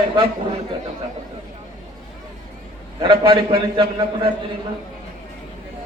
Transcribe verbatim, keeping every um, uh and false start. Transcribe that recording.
ரூபாய் கொடுன்னு கேட்டோம் சட்டத்தில். எடப்பாடி பழனிசாமி என்ன பண்ணார் தெரியுமா?